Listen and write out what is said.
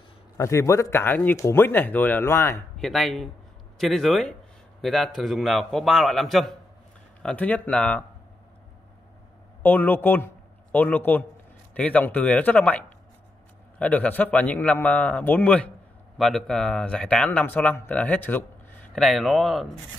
Thì với tất cả như cổ mic này rồi là loa này, hiện nay trên thế giới người ta thường dùng là có ba loại nam châm. Thứ nhất là Olocon. Olocon thì cái dòng từ này nó rất là mạnh, nó được sản xuất vào những năm 40 và được giải tán năm 65, tức là hết sử dụng. Cái này nó.